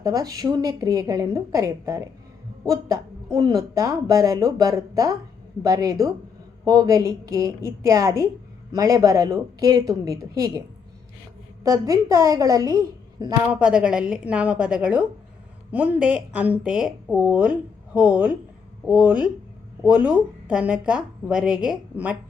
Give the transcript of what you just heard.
ಅಥವಾ ಶೂನ್ಯ ಕ್ರಿಯೆಗಳೆಂದು ಕರೆಯುತ್ತಾರೆ. ಉತ್ತ, ಉಣ್ಣುತ್ತಾ, ಬರಲು, ಬರುತ್ತಾ, ಬರೆದು, ಹೋಗಲಿಕ್ಕೆ ಇತ್ಯಾದಿ. ಮಳೆ ಬರಲು, ಕೆರೆ ತುಂಬಿತು, ಹೀಗೆ. ತದ್ವಿತಾಯಗಳಲ್ಲಿ ನಾಮಪದಗಳು ಮುಂದೆ, ಅಂತೆ, ಓಲ್, ಹೋಲ್, ಒಲ್, ಒಲು, ತನಕ, ವರೆಗೆ, ಮಟ್ಟ.